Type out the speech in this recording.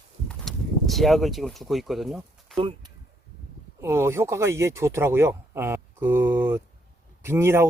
지약을 지금 주고 있거든요. 좀 효과가 이게 좋더라고요. 그 비닐하우스.